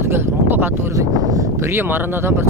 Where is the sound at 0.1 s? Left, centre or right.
Right.